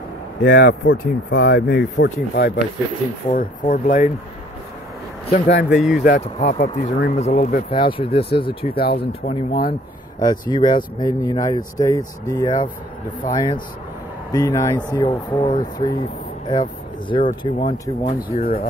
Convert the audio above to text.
Yeah, 14.5, maybe 14.5 by 15, four blade. Sometimes they use that to pop up these Arimas a little bit faster. This is a 2021. It's U.S., made in the United States, DF, Defiance, B9CO4 3F02121 is your